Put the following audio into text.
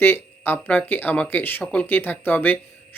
আপনাকে, আমাকে সকলকেই থাকতে হবে।